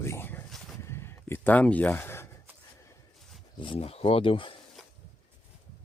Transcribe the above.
І там я знаходив.